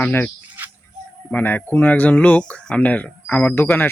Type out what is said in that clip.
আপনার মানে কোনো একজন লোক আপনার আমার দোকানের।